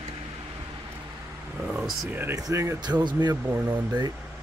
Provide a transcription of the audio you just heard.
I don't see anything that tells me a born on date.